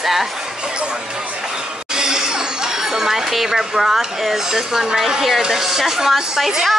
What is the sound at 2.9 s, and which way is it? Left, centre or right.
Speech, centre.